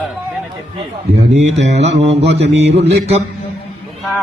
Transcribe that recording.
เดี๋ยวนี้แต่ละโรงก็จะมีรุ่นเล็กครับ